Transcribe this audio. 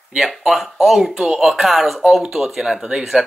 Ugye a autó, a car az autót jelent, a Davis.